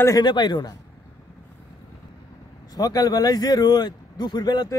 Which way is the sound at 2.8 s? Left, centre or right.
Left.